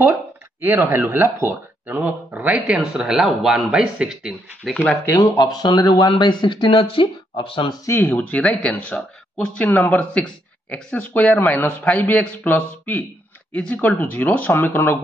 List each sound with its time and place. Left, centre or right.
0.6 s speech: right
2.6 s speech: centre
4.6 s speech: centre
5.1 s speech: left
7.9 s speech: left